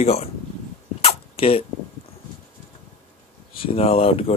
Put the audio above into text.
You going? Get. She's not allowed to go.